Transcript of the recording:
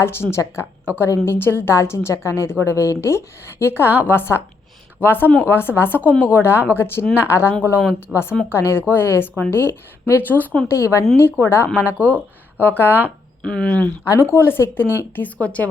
దాల్చిన చెక్క ఒక 2 ఇంచులు దాల్చిన చెక్క అనేది కూడా వేయండి. ఇక వసకొమ్ము కూడా ఒక చిన్న అరంగుళం వసముక్క అనేది కూడా వేసుకోండి. మీరు చూసుకుంటే ఇవన్నీ కూడా మనకు ఒక అనుకూల శక్తిని తీసుకొచ్చే.